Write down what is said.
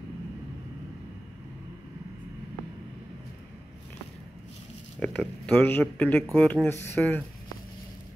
Это тоже пеликорнисы.